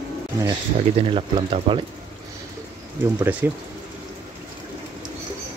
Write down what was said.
Mirad, aquí tenéis las plantas, ¿vale? Y un precio.